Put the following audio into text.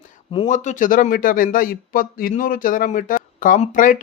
30 ಚದರ ಮೀಟರ್ನಿಂದ 200 ಚದರ metre concrete.